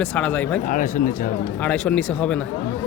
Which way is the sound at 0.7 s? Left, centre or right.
Left.